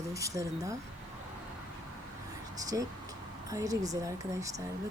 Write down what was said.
Uçlarında. Her çiçek ayrı güzel arkadaşlar.